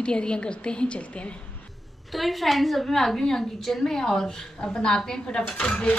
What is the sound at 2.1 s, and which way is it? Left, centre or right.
A woman's voice, centre.